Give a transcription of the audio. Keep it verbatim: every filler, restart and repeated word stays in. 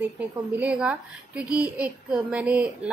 देखने को मिलेगा, क्योंकि एक मैंने।